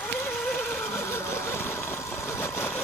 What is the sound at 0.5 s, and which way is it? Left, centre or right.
Neigh, left.